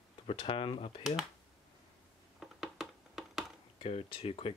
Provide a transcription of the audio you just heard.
The return up here. Go to quick